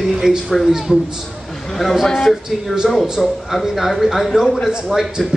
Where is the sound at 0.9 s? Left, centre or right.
Centre.